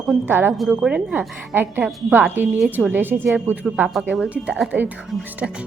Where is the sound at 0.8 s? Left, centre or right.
Centre.